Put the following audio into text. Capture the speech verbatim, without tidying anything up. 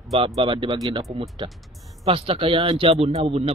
babadde bagenda kumutta. Pasita Kayanja, bonna abo bonna.